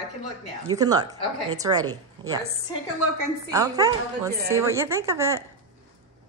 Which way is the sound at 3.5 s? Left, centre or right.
Centre.